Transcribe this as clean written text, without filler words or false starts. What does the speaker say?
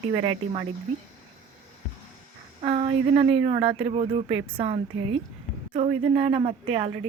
Variety ಮಾಡಿದ್ವಿ. ಇದನ್ನು ನೀವು ನೋಡಾತಿರ್ಬೋದು, ಪೇಪ್ಸಾ ಅಂಥೇಳಿ. ಸೊ ಇದನ್ನು ನಮ್ಮ ಅತ್ತೆ ಆಲ್ರೆಡಿ.